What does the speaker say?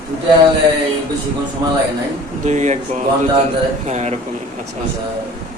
Total বেশি কোন সময় লাগে নাই। 2-1 ঘন্টা। ঘন্টা দেড়েক। হ্যাঁ, এরকমই। আচ্ছা।